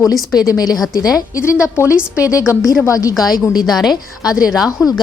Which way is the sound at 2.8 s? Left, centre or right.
Left.